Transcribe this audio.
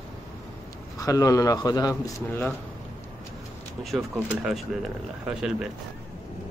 خلونا ناخذها بسم الله ونشوفكم في الحوش بإذن الله، حوش البيت.